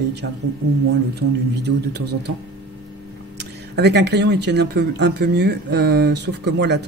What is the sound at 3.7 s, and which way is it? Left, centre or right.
Speech, right.